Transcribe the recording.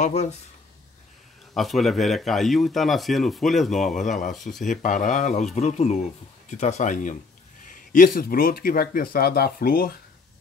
Novas. A folha velha caiu e está nascendo folhas novas. Olha lá, se você reparar, lá os brotos novos que está saindo. E esses brotos que vai começar a dar flor.